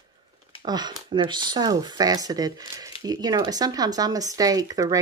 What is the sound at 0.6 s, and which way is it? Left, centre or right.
Speech, centre.